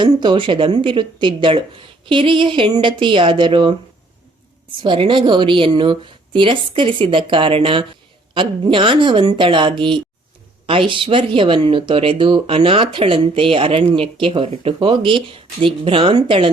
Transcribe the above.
ಸಂತೋಷದಂದಿರುತ್ತಿದ್ದಳು. ಹಿರಿಯ ಹೆಂಡತಿಯಾದರೋ ಸ್ವರ್ಣಗೌರಿಯನ್ನು ತಿರಸ್ಕರಿಸಿದ ಕಾರಣ ಅಜ್ಞಾನವಂತಳಾಗಿ ಐಶ್ವರ್ಯವನ್ನು ತೊರೆದು ಅನಾಥಳಂತೆ ಅರಣ್ಯಕ್ಕೆ ಹೊರಟು ಹೋಗಿ ದಿಗ್ಭ್ರಾಂತಳ.